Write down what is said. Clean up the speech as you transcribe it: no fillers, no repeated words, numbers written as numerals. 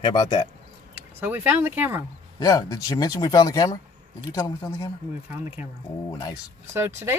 How about that? So we found the camera. Yeah, did she mention we found the camera? Did you tell them we found the camera? We found the camera. Oh, nice. So today.